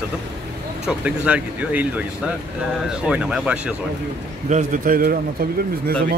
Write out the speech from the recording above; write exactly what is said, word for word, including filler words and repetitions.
Çok da güzel gidiyor. Eylül ayında e, oynamaya başlayacağız oyunu. Biraz detayları anlatabilir miyiz? Ne Tabii. zaman